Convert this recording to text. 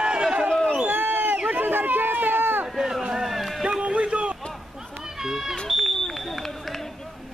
¡Muestra tarjeta! ¡Ya, guaguito!